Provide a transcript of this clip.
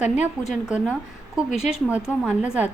कन्यापूजन करणं खूप विशेष महत्त्व मानलं जातं.